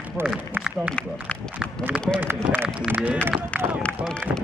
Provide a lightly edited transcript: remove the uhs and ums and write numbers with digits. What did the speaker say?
First from Stony Brook. Over the course of the past 2 years, he has posted.